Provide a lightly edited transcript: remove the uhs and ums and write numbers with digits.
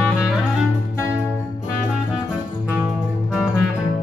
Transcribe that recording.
(no speech)